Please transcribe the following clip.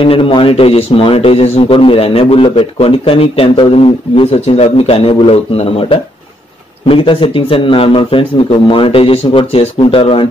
ఏంటంటే మానిటైజేషన్ కూడా మీరు ఎనేబుల్లో పెట్టుకోండి, కానీ 10,000 వ్యూస్ వచ్చిన తర్వాత మీకు ఎనేబుల్ అవుతుంది అనమాట. మిగతా సెట్టింగ్స్ అన్ని నార్మల్ ఫ్రెండ్స్. మీకు మానిటైజేషన్ కూడా చేసుకుంటారు అంటే.